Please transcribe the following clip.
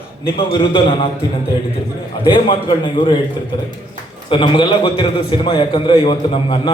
ನಿಮ್ಮ ವಿರುದ್ಧ ನಾನು ಆಗ್ತೀನಿ ಅಂತ ಹೇಳ್ತಿರ್ತೀನಿ. ಅದೇ ಮಾತುಗಳನ್ನ ಇವರು ಹೇಳ್ತಿರ್ತಾರೆ. ಸೊ ನಮಗೆಲ್ಲ ಗೊತ್ತಿರೋದು ಸಿನಿಮಾ, ಯಾಕಂದ್ರೆ ಇವತ್ತು ನಮ್ಗೆ ಅನ್ನ.